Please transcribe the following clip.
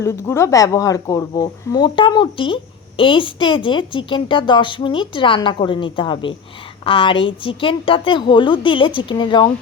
হলুদ গুঁড়ো ব্যবহার করব। মোটামুটি এই স্টেজে চিকেনটা 10 মিনিট রান্না করে নিতে হবে। আর এই চিকেনটাতে হলুদ দিলে চিকেনের রং।